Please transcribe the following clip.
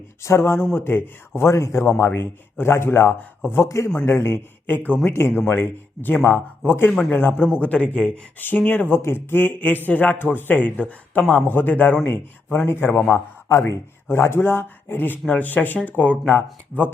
સર્વાનુમતે વરણી કરવામાં આવી. રાજુલા વકીલ મંડળની એક મિટિંગ મળી, જેમાં વકીલ મંડળના પ્રમુખ તરીકે સિનિયર વકીલ કે.એસ. રાઠોડ સહિત તમામ હોદ્દેદારોની વરણી કરવામાં આવી. રાજુલા એડિશનલ સેશન કોર્ટના વકીલ.